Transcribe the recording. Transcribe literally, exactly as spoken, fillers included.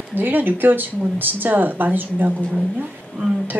근데 일 년 육 개월 친구는 진짜 많이 준비한 거거든요. 음,